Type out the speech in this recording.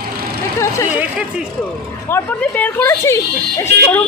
দেখতে পাচ্ছ? এসেছিস তো। অর্পণকে বের করেছি, এসে শোরুম।